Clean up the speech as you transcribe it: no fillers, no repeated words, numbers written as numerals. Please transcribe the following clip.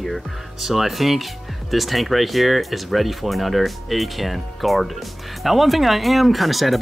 Here. So I think this tank right here is ready for another Acan garden. Now, one thing I am kind of sad about.